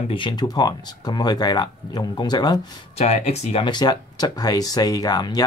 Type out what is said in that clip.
Between two points，咁去計啦，用公式啦，就係 x 2減 x 1，即係4減1。